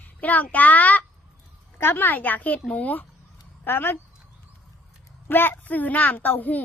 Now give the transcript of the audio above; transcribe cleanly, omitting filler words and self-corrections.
พี่น้องจ้ากลับมาอยากเฮ็ดหมู กลับมา แวะซื้อน้ำเต้าหู้